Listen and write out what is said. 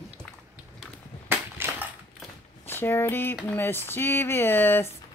Charity Mischievous.